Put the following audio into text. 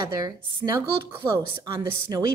Snuggled close on the snowy